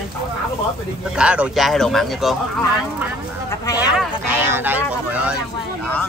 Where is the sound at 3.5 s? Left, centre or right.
Centre.